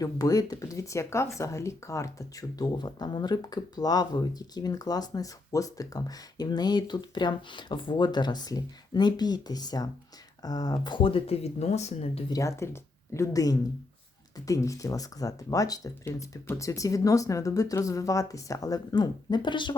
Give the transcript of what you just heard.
Любити. Подивіться, яка взагалі карта чудова. Там он рибки плавають, який він класний з хвостиком, і в неї тут прям водорослі. Не бійтеся входити в відносини, довіряти людині. Дитині хотіла сказати, бачите, в принципі, ці відносини вони будуть розвиватися, але, ну, не переживайте.